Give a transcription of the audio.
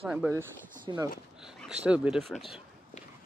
But it's, you know, it can still be a difference.